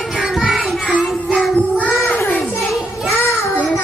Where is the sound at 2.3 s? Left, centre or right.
Left.